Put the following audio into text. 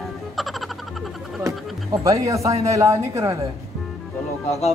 او بھائی، اساں ایندا علاج نہیں کرویندے۔ چلو کاکا۔